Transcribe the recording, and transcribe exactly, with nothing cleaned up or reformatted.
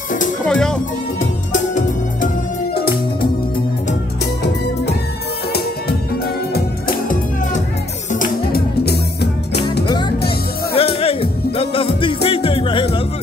Come on, y'all. Yeah, hey, that, that's a D C thing right here. That's a,